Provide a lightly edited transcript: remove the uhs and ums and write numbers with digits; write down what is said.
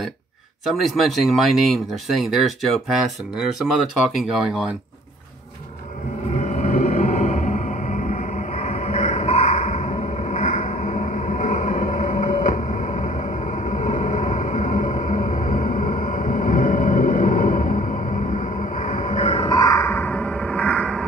Somebody's mentioning my name, and they're saying there's Joe Passon. And there's some other talking going on.